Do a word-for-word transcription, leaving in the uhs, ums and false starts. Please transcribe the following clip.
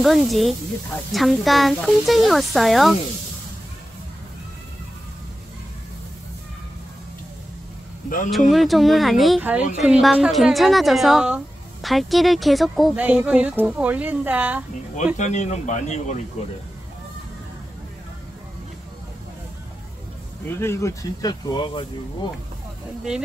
건지 잠깐 통증이 왔어요. 조물조물하니 금방 괜찮아져서 발길을 계속 나 이거 고고고고. 유튜브 올린다. 원천이는 많이 걸을 거래. 요새 이거 진짜 좋아가지고. 니네.